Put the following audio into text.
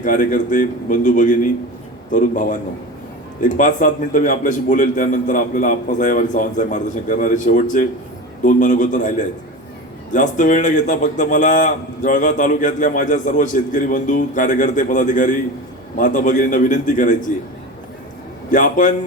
कार्यकर्ते, बंधू भगिनी, तरुण भावांनो, एक 5-7 मिनिटं मी आपल्याशी बोलेल. त्यानंतर आपल्याला आप्पासाहेब आणि सावंतसाहेब मार्गदर्शन करणारे शेवटचे दोन मनोगत राहिले आहेत. जास्त वेळ न घेता फक्त मला जळगाव तालुक्यातल्या माझ्या सर्व शेतकरी बंधू, कार्यकर्ते, पदाधिकारी, माता भगिनींना विनंती करायची आहे की आपण.